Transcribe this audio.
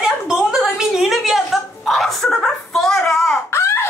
Olha a bunda da menina, viado. Nossa, tá pra fora. Ah!